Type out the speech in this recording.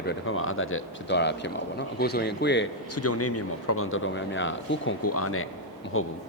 အတွက်တစ်ဖက်မှာအားသာချက်ဖြစ်သွားတာဖြစ်မှာပေါ့နော်အခုဆိုရင်ကိုယ့်ရဲ့စုကြုံနေမြင်ပေါ့ problem တော်တော်များများကိုခွန်ကိုအားနဲ့မဟုတ်ဘူး။